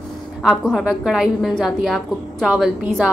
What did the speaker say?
आपको हर वक्त कढ़ाई भी मिल जाती है, आपको चावल, पिज़्ज़ा।